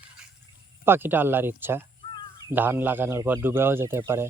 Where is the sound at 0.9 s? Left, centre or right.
Centre.